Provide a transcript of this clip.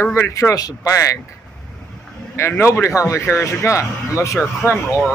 Everybody trusts the bank, and nobody hardly carries a gun unless they're a criminal or